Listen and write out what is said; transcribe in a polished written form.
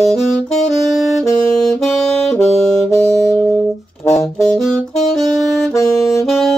(no speech)